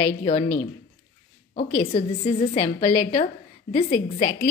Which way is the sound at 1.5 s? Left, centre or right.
Left.